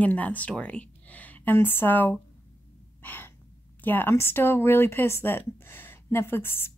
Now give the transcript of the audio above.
In that story. And so, yeah, I'm still really pissed that Netflix